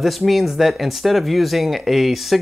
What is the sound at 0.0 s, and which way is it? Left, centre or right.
Speech, centre.